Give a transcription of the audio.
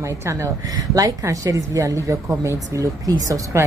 My channel. Like and share this video and leave your comments below. Please subscribe.